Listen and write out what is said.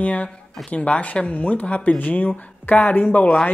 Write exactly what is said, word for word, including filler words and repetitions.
Aqui embaixo é muito rapidinho, carimba o like.